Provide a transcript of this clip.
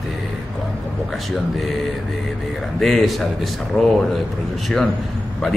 Con vocación de grandeza, de desarrollo, de proyección.